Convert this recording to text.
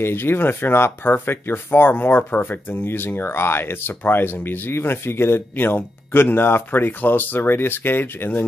Gauge, even if you're not perfect, you're far more perfect than using your eye. It's surprising because even if you get it, you know, good enough, pretty close to the radius gauge, and then